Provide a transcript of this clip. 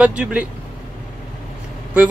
Du blé. Vous pouvez